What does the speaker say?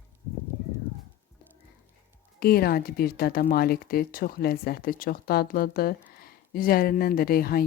Qeyri-adi bir dada malikdir. Çox ləzzətli, çox dadlıdır. Üzərindən də reyhan.